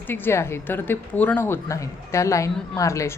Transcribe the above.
जे आहे तर ते पूर्ण होत नाही त्या लाईन मारल्याशिवाय.